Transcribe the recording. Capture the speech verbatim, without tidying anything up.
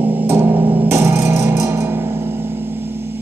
(no speech)